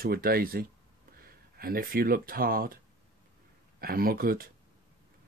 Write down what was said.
To a daisy, and if you looked hard and were good.